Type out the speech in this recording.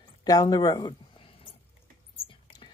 Down the road.